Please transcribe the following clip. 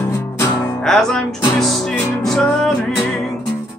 As I'm twisting and turning.